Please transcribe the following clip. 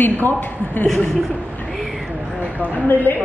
Xin code. Ăn đi.